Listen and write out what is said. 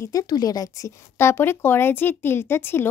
তুলে রাখছি। তারপরে কড়াই যে তেলটা ছিল।